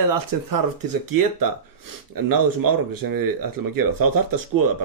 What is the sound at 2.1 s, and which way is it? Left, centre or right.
Speech, right.